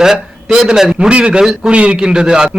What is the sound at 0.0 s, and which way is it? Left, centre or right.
Speech, centre.